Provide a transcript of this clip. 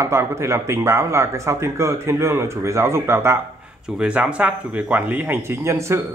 Hoàn toàn có thể làm tình báo, là cái sao thiên cơ. Thiên lương là chủ về giáo dục đào tạo, chủ về giám sát, chủ về quản lý hành chính nhân sự.